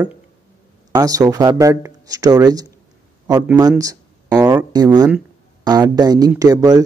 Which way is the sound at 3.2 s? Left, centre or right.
Centre.